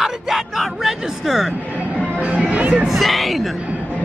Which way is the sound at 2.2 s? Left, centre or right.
Right.